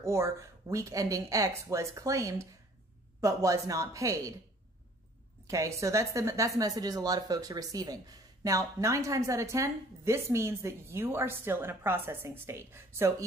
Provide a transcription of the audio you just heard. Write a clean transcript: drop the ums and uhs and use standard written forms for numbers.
Or week ending X was claimed but was not paid. Okay, so that's the messages a lot of folks are receiving. Now, 9 times out of 10, this means that you are still in a processing state. So